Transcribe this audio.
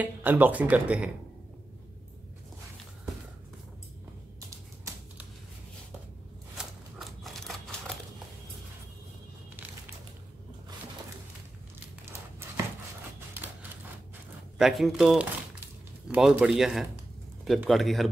Unboxing करते हैं। Packing तो बहुत बढ़िया है फ्लिपकार्ट की हर।